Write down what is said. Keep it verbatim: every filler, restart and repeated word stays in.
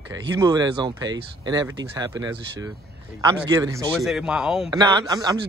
Okay, he's moving at his own pace, and everything's happened as it should. Exactly. I'm just giving him shit. So is it my own pace? No, I'm, I'm, I'm just.